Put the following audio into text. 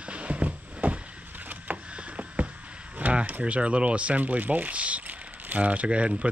Here's our little assembly bolts to go ahead and put